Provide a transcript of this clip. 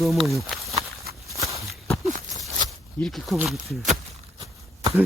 넘어요. 이렇게 커버렸어요.